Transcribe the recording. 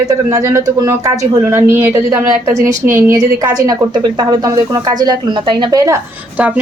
না জানলে তো কোনো কাজই হলো না। নিয়ে এটা যদি আমরা একটা জিনিস নিয়ে নিয়ে যদি কাজই না করতে পারি তাহলে তো আমাদের কোনো কাজে লাগলো না, তাই না ভাইরা? তো আপনি।